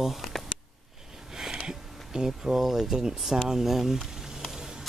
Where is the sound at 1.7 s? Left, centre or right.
Centre.